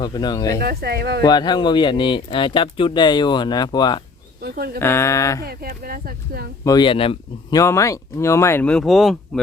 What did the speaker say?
พี่น้องเอ้ย เพิ่นว่าใส่ว่า เพราะว่าทางบ่เวียดนี่จับจุดได้อยู่หั้นนะเพราะว่า บางคนก็แพ้แพ้เวลาซักเครื่อง บ่เวียดน่ะย่อไม้ย่อไม้มือโพง